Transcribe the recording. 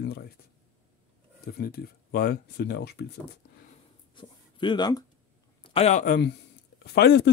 Reicht. Definitiv, weil es sind ja auch Spielsets. So, vielen Dank. Ah ja, falls es